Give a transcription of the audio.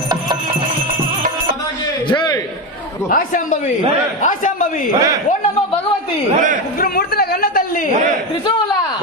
జై ఆశాంభవి, ఆశాంభవి, ఓ నమో భగవతి, ఉగ్రమూర్తుల గన్న తల్లి, త్రిశూల.